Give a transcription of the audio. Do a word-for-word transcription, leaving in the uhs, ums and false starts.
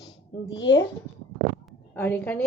দিয়ে আর এখানে।